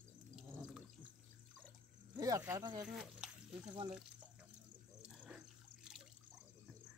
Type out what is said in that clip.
అట్లా తీసే పని లేదు.